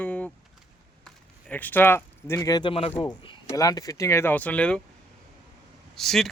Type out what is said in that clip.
Extra దీనికైతే మనకు ఎలాంటి ఫిట్టింగ్ అయితే అవసరం లేదు. సీట్.